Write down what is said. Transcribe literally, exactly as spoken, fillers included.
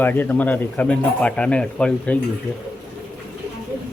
આજે તમારા રેખાબેનના પાટાને અઠવાડિયું થઈ ગયું છે.